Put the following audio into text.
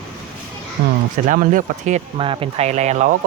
เสร็จแล้วมันเลือกประเทศมาเป็นไทยแลนด์เราก็ก